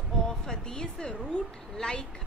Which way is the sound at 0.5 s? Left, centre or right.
Centre.